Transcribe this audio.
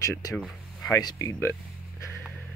It to high speed, but.